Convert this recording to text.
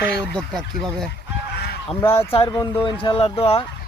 এই উদ্যোগটা কিভাবে? আমরা চার বন্ধু ইনশাল্লাহর দোয়া।